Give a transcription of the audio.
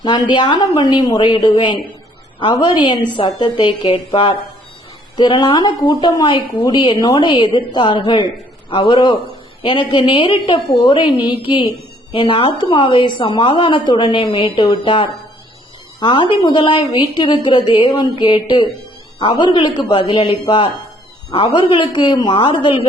நான் தியானம் பண்ணி முறையிடுவேன், அவர் என் சத்தத்தை கேட்பார். திரளான கூட்டமாய் கூடி என்னோட எதிர்த்தார்கள். அவரோ எனக்கு நேரிட்ட போரை நீக்கி என் ஆத்மாவை சமாதானத்துடனே மீட்டு விட்டார். ஆதி முதலாய் வீற்றிருக்கிற தேவன் கேட்டு அவர்களுக்கு பதிலளிப்பார். அவர்களுக்கு மாறுதல்கள்.